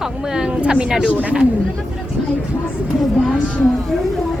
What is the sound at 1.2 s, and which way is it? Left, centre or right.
Speech, right.